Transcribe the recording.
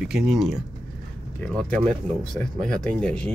Pequenininha. Que é loteamento novo, certo? Mas já tem energia.